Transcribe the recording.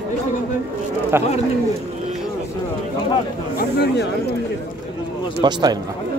Баштайлы мына.